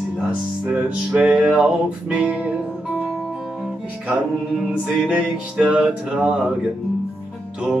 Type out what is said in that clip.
Sie lastet schwer auf mir, ich kann sie nicht ertragen. Drum.